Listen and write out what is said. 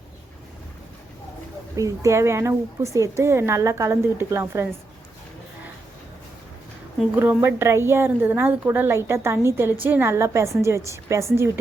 இதுக்கு தேவையான உப்பு சேர்த்து நல்லா கலந்து விட்டுக்கலாம் ஃப்ரெண்ட்ஸ். உங்களுக்கு ரொம்ப ட்ரையாக இருந்ததுன்னா அது கூட லைட்டாக தண்ணி தெளித்து நல்லா பிசைஞ்சு விட்டு.